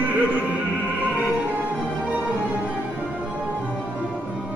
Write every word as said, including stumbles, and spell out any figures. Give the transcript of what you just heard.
Дни.